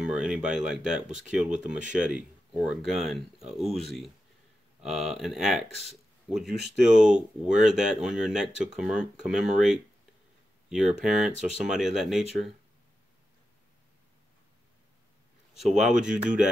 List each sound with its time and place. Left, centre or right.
0.0 s speech: centre
15.5 s speech: centre